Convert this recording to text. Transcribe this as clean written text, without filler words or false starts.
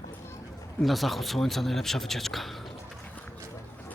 Na zachód słońca najlepsza wycieczka.